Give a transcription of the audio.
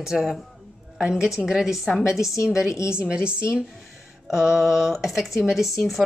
I'm getting ready some medicine, very easy medicine, effective medicine for.